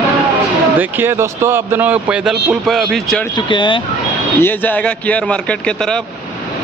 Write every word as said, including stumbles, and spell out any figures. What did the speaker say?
देखिए दोस्तों, अब दोनों पैदल पुल पर अभी चढ़ चुके हैं। ये जाएगा केयर मार्केट के तरफ।